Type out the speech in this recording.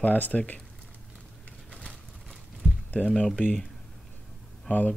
Plastic. The MLB hologram.